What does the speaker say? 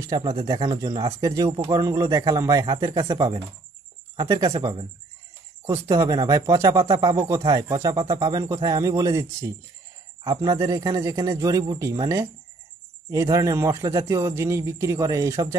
আপনাদের দেখানোর জন্য। আজকের যে উপকরণগুলো দেখালাম ভাই, হাতের কাছে পাবেন, হাতের কাছে পাবেন, খুঁজতে হবে না ভাই। পচা পাতা পাবো কোথায়, পচা পাতা পাবেন কোথায় আমি বলে দিচ্ছি। আপনাদের এখানে যেখানে জড়িবুটি মানে এই ধরনের মশলা জাতীয় জিনিস বিক্রি করে, এইসব।